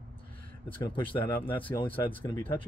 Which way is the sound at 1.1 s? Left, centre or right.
Centre.